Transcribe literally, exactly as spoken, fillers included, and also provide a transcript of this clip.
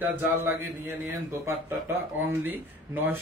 যার লাগে নিয়ে নিয়েন। দোপাট্টাটা অনলি নয়।